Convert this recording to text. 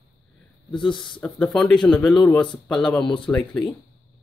This is the foundation of Vellore was Pallava most likely.